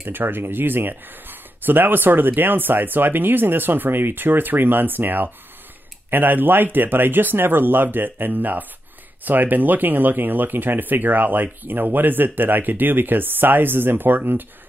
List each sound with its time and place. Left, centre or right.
0.0 s speech: right